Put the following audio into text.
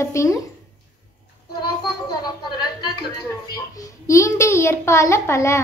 பின் ஈண்டு இயற்பால பல.